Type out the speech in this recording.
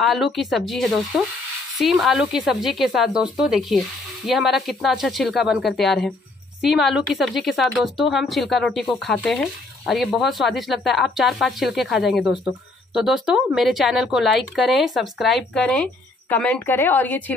आलू की सब्जी है दोस्तों। सीम आलू की सब्जी के साथ दोस्तों देखिए ये हमारा कितना अच्छा छिलका बनकर तैयार है। सीम आलू की सब्जी के साथ दोस्तों हम छिलका रोटी को खाते हैं और ये बहुत स्वादिष्ट लगता है। आप 4-5 छिलके खा जाएंगे दोस्तों। तो दोस्तों मेरे चैनल को लाइक करें, सब्सक्राइब करें, कमेंट करें और ये।